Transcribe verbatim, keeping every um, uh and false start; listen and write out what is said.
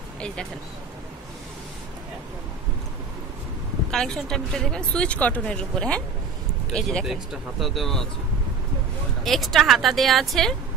এই দেখেন কালেকশনটা আমি একটু দেখবেন, সুইচ কটনের উপরে। হ্যাঁ, এই যে দেখেন এক্সট্রা হাতা দেওয়া আছে, এক্সট্রা হাতা দেওয়া আছে।